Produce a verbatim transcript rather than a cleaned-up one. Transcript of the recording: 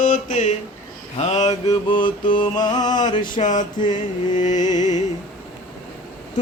থাকবো তোমার সাথে।